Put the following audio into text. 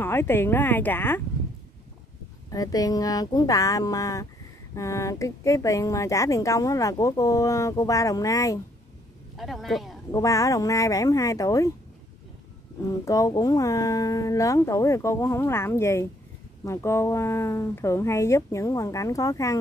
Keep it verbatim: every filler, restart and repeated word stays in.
Hỏi tiền đó ai trả? Rồi tiền cuốn tà mà à, cái cái tiền mà trả tiền công đó là của cô cô ba Đồng Nai. Ở Đồng Nai hả? Cô, cô ba ở Đồng Nai, bảy mươi hai tuổi. Ừ, cô cũng uh, lớn tuổi rồi, cô cũng không làm gì mà cô uh, thường hay giúp những hoàn cảnh khó khăn.